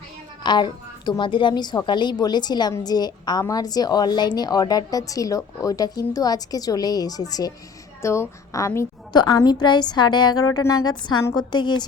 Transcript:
আর তোমাদের আমি সকালেই বলেছিলাম যে আমার যে অনলাইনে অর্ডারটা ছিল ওইটা কিন্তু আজকে চলে এসেছে। তো আমি প্রায় 11:30 নাগাদ স্নান করতে গিয়েছি।